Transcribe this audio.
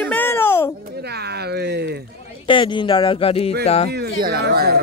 Primero. Qué linda la carita. Sí, agarró.